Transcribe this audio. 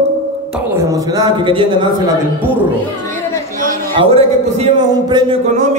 Todos emocionados que querían ganarse la del burro. Ahora que pusimos un premio económico.